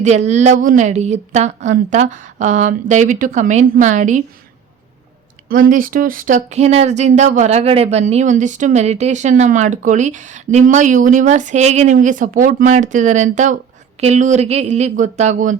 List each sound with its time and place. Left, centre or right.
0.0 s a woman's voice: right
5.5 s a woman's voice: right